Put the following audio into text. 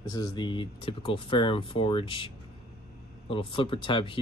This is the typical Ferrum Forge little flipper tab